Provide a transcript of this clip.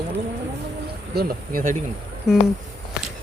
ഇതുണ്ടോ ഇങ്ങനെ സൈഡിൽ കണ്ടോ?